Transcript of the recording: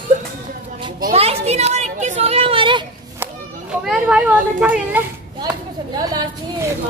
Guys 3 over 21 हो गए हमारे। उमैर भाई बहुत अच्छा खेल रहे हैं।